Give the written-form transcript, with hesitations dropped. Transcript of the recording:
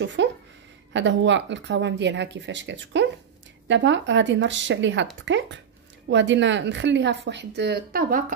شوفوا هذا هو القوام ديالها كيفاش كتكون. دابا غادي نرش عليها الدقيق وغادي نخليها في واحد الطبق.